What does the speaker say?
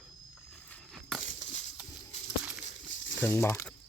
ถึงบ่